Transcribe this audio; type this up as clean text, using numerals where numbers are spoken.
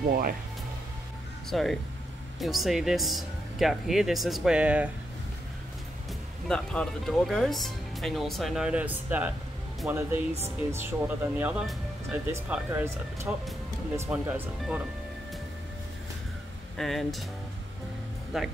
why. So you'll see this gap here, this is where that part of the door goes, and you'll also notice that one of these is shorter than the other. So this part goes at the top and this one goes at the bottom. And that